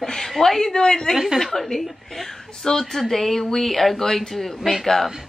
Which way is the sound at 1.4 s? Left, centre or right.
Centre.